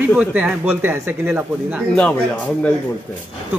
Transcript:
बोलते हैं ऐसे कि लेला पुदीना? ना भैया, हम नहीं बोलते हैं। तो।